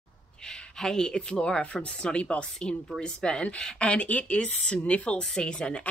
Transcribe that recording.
Hey, it's Laura from Snotty Boss in Brisbane, and it is sniffle season.